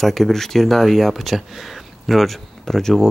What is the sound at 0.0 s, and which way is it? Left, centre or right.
Speech, centre.